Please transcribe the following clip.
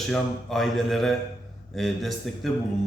Yaşayan ailelere destekte bulunmak.